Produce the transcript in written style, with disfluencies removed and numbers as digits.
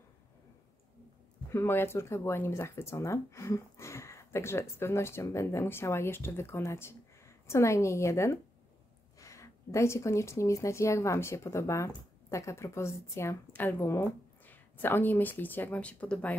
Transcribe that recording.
Moja córka była nim zachwycona, także z pewnością będę musiała jeszcze wykonać co najmniej jeden. Dajcie koniecznie mi znać, jak Wam się podoba taka propozycja albumu, co o niej myślicie, jak Wam się podobają.